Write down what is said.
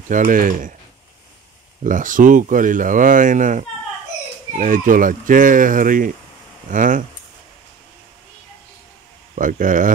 Echarle el azúcar y la vaina. Le echo la cherry, ¿ah? Para que